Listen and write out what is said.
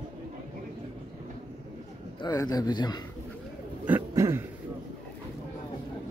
Ajde da vidim.